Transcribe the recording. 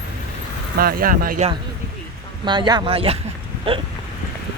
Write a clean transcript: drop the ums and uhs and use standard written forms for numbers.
มาย่า มายา มายา มายา